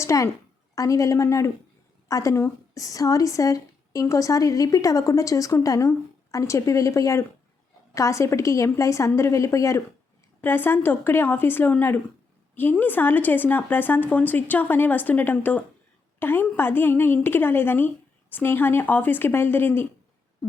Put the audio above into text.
Stand అని వెళ్ళమన్నాడు. అతను sorry sir, ఇంకోసారి రిపీట్ అవ్వకుండా చూసుకుంటాను అని చెప్పి వెళ్ళిపోయాడు. కాసేపటికి ఎంప్లాయీస్ అందరూ వెళ్ళిపోయారు. ప్రశాంత్ ఒక్కడే ఆఫీస్లో ఉన్నాడు. ఎన్నిసార్లు చేసినా ప్రశాంత్ phone switch off అనే వస్తుండటంతో టైం 10 అయినా ఇంటికి రాలేదని స్నేహానే ఆఫీస్కి బయలుదేరింది.